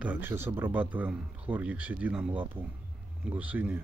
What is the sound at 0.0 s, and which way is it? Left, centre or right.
Speech, centre.